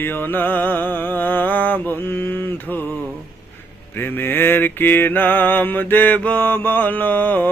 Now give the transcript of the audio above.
না বন্ধু, প্রেমের কি নাম দেব বলো।